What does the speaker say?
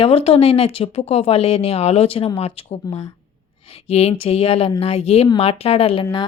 ఎవరితోనైనా చెప్పుకోవాలి అనే ఆలోచన మార్చుకోమ్మా. ఏం చెయ్యాలన్నా ఏం మాట్లాడాలన్నా.